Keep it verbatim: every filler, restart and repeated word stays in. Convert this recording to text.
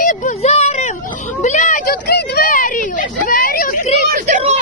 Зараз! Блядь, відкрий двері! Двері відкрий, що ти робиш?